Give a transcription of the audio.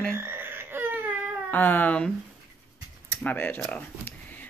My bad, y'all.